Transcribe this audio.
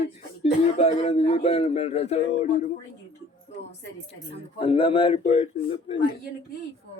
விஜய் பார்க்குறேன், விஜய் பார்க்குறேன், மெட்ராஸில் ஓடிடுவோம். பிள்ளைங்க இருக்கு. ஓ, சரி சரி. அந்த மாதிரி போயிட்டு இருந்த பையன். பையனுக்கு இப்போ.